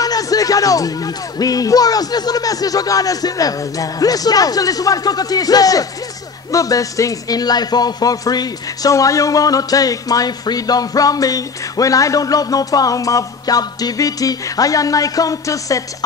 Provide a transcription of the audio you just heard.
Garnet Silk, you know. We Warriors, listen to the message we Garnet Silk left. Listen now. Listen what Cocoa Tea said. The best things in life are for free. So why you wanna take my freedom from me? When I don't love no form of captivity, I and I come to set.